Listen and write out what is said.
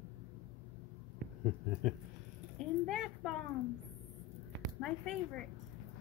And bath bombs. My favorite.